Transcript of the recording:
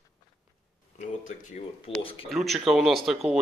Вот такие вот плоские. Ключика у нас такого.